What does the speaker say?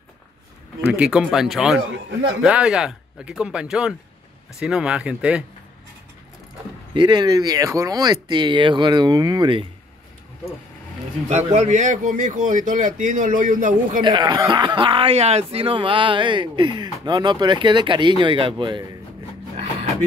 Aquí con Panchón. ¿Verdad, oiga? Aquí con Panchón. Así nomás, gente. Miren el viejo, ¿no? Este viejo, hombre. ¿A cuál viejo, mijo? Si todo latino, el hoyo es una aguja, mi Ay, así nomás, eh. No, no, pero es que es de cariño, oiga, pues.